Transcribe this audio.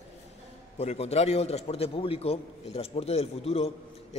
Por el contrario, el transporte público, el transporte del futuro,